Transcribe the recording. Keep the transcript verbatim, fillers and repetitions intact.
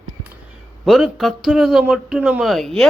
வெறும் கத்துறதை மட்டும் நம்ம ஏன்?